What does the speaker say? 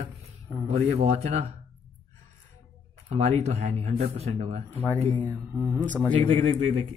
और ये वॉच ना हमारी तो है नहीं, 100% हुआ है। हमारी नहीं है। समझ देख देख देख देख देख।